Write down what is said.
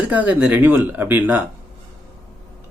எதுக்காக இந்த ரெனிவல் அப்படின்னா,